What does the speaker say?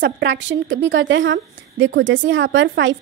Subtraction भी करते हैं हम। देखो जैसे यहाँ पर 5।